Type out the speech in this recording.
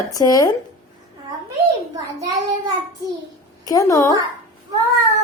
যাচ্ছেন? আমি বাজারে যাচ্ছি। কেন? বাবা।